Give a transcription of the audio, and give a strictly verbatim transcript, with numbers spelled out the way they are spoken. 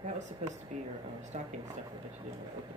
That was supposed to be your um, stocking stuffer, but you didn't open.